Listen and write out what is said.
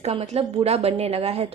का मतलब बुरा बनने लगा है।